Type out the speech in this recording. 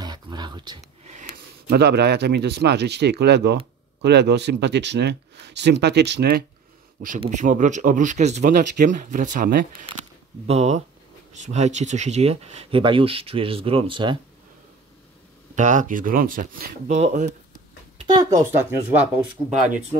Jak mrauczy. No dobra, ja tam idę smażyć. Ty, kolego, kolego, sympatyczny, sympatyczny. Muszę kupić mu obruszkę z dzwoneczkiem. Wracamy, bo słuchajcie, co się dzieje. Chyba już czuję, że jest gorące. Tak, jest gorące, bo ptaka ostatnio złapał skubaniec. No.